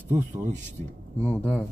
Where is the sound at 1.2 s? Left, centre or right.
Centre.